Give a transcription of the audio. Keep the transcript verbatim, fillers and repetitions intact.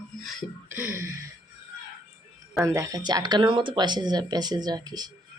দেখাচ্ছে, আটকানোর মতো প্যাসেজ প্যাসেজ রাখিস।